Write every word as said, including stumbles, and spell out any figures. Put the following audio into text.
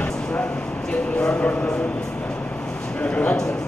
చేతులు.